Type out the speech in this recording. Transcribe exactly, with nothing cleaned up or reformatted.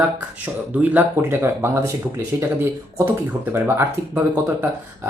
লাখ দুই লাখ কোটি টাকা বাংলাদেশে ঢুকলে সেই টাকা দিয়ে কত কি ঘটতে পারে বা আর্থিকভাবে কত একটা।